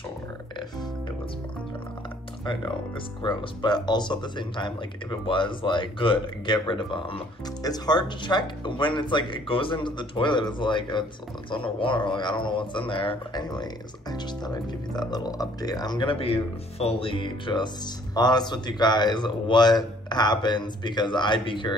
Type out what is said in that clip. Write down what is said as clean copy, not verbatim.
Sure if it was worms or not. I know, it's gross, but also at the same time, like, if it was, like, good, get rid of them. It's hard to check when it's like, it goes into the toilet, it's like, it's underwater, like, I don't know what's in there. But anyways, I just thought I'd give you that little update. I'm gonna be fully just honest with you guys what happens, because I'd be curious.